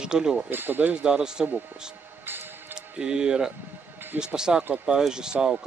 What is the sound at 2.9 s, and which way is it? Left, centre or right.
Speech, centre.